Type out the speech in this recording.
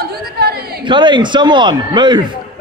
Do the cutting! Cutting, someone, move!